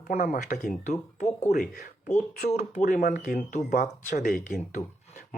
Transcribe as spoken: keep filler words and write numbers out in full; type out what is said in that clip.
পোনা মাছটা কিন্তু পুকুরে প্রচুর পরিমাণ কিন্তু বাচ্চা দেয় কিন্তু।